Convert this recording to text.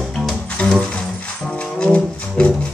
(no speech)